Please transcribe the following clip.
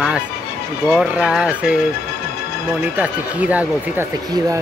Más gorras, monitas tejidas, bolsitas tejidas.